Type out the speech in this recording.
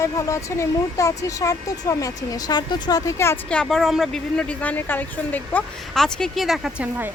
ভালো আছেন। এই মুহূর্তে আছি সার্থ ছোঁয়া ম্যাচিংয়ে। সার্থ ছোঁয়া থেকে আজকে আবারও আমরা বিভিন্ন ডিজাইনের কালেকশন দেখব। আজকে কি দেখাচ্ছেন ভাই?